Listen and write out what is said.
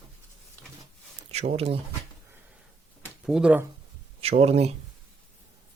Чорний. Пудра. Чорний.